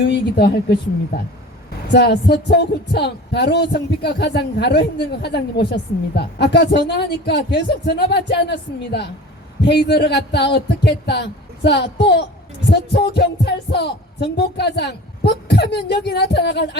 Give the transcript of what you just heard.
이유이기도 할 것입니다. 자, 서초구청 가로정비과 과장, 가로행정과 과장님 오셨습니다. 아까 전화하니까 계속 전화받지 않았습니다. 회의 들어갔다, 어떻게 했다. 자, 또 서초경찰서 정보과장 뻑하면 여기 나타나가.